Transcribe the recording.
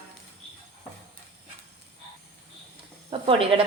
അപ്പോൾ പൊടികളുടെ